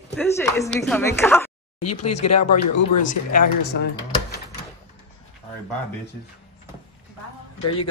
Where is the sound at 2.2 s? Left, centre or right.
Left.